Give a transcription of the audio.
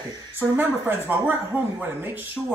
So remember, friends, while we're at home, you want to make sure